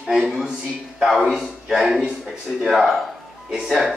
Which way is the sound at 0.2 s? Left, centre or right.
Centre.